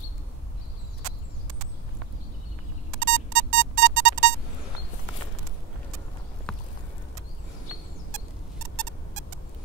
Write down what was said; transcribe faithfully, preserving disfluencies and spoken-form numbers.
(no speech)